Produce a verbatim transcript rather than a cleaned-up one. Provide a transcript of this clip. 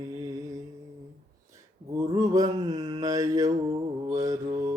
గురువన్న ఎవ్వరు.